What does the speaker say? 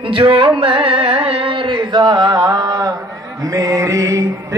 जो मैं रिजा मेरी।